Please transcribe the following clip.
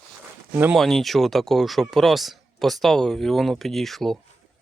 Нема нічого такого, щоб раз поставив і воно підійшло.